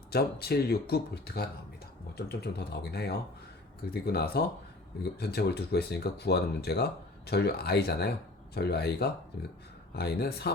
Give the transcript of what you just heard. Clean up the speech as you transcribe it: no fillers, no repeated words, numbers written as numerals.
.769V가 나옵니다. 뭐 점점점 더 나오긴 해요. 그리고 나서 전체 볼트 구했으니까 구하는 문제가 전류 I잖아요. 전류 I가 I는 3.